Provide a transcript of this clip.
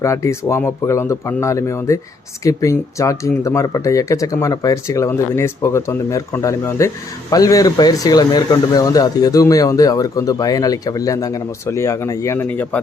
Practice warm அப்புகள் வந்து பண்ணாலுமே வந்து ஸ்கிப்பிங், ஜாக்கிங் இந்த மாதிரிப்பட்ட எக்கச்சக்கமான பயிற்சிகளை வந்து வினேஷ் போகத் வந்து மேற்கொண்டாலுமே வந்து பல்வேறு பயிற்சிகளை மேற்கொண்டுமே வந்து அது எதுவுமே வந்து அவருக்கு வந்து பயனளிக்கவில்லைன்னு தாங்க நம்ம சொல்லி ஆகணும். ஏன்னு நீங்கள்.